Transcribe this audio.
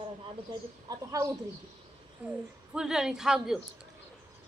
આ બધા આ તો હાવ ઉધરી ગયું, ફૂલરણી ખાવ ગયો.